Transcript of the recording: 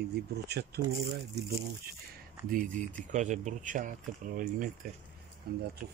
Di bruciature, di cose bruciate, probabilmente è andato.